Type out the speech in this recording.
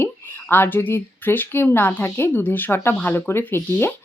আর যদি fresh cream না থাকে, দুধের সরটা ভালো করে ফেটিয়ে।